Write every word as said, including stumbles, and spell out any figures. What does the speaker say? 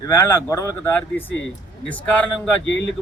ఈవేళ గొడవలకు దారితీసి నిష్కారణంగా జైలుకు.